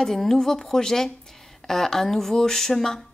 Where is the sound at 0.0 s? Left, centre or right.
Centre.